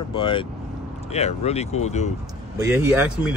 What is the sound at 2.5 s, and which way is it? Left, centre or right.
Speech, centre.